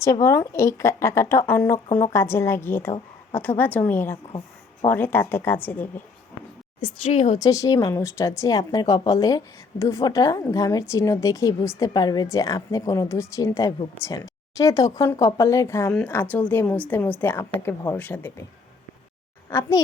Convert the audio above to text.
চেয়ে বরং এই টাকাটা অন্য কোনো কাজে লাগিয়ে দাও অথবা জমিয়ে রাখো, পরে তাতে কাজে দেবে। স্ত্রী হচ্ছে সেই মানুষটা যে আপনার কপালে দুফোঁটা ঘামের চিহ্ন দেখেই বুঝতে পারবে যে আপনি কোনো দুশ্চিন্তায় ভুগছেন। সে তখন কপালের ঘাম আঁচল দিয়ে মুছতে মুছতে আপনাকে ভরসা দেবে। আপনি।